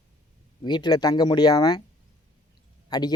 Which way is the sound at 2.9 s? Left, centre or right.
Centre.